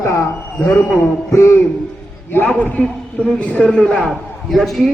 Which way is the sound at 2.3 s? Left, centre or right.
Left.